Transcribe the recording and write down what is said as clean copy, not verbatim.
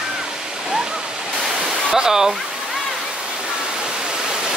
Uh-oh.